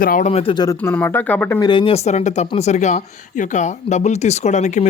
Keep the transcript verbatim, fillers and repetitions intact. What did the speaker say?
రావడం అయితే జరుగుతుందన్నమాట. కాబట్టి మీరు ఏం చేస్తారంటే తప్పనిసరిగా ఈ యొక్క డబ్బులు తీసుకోవడానికి.